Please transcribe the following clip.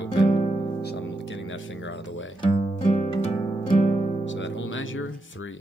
Open, so I'm getting that finger out of the way. So that whole measure, 3.